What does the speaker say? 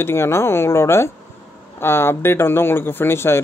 பார்த்தீங்கன்னா உங்களோட அப்டேட் வந்து உங்களுக்கு ஃபினிஷ் ஆயிரும்.